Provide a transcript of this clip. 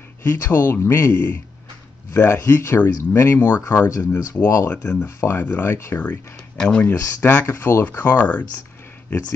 He told me that he carries many more cards in his wallet than the 5 that I carry. And when you stack it full of cards, it's